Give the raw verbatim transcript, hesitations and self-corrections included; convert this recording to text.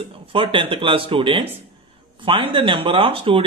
For tenth class students. Find the number of students.